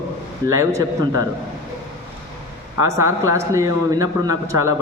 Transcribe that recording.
Live చెప్తుంటారు. ఆ sir క్లాసులు విన్నప్పుడు నాకు చాలా.